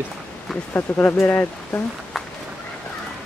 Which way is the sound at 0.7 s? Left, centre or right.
Left.